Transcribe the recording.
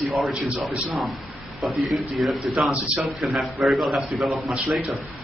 The origins of Islam. But the dance itself can very well have developed much later.